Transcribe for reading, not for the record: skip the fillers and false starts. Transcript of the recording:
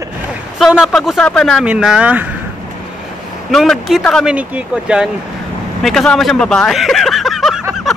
So napag-usapan namin na nung nagkita kami ni Kiko dyan, may kasama siyang babae.